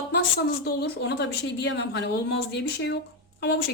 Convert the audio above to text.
Yapmazsanız da olur. Ona da bir şey diyemem. Hani olmaz diye bir şey yok. Ama bu şekilde.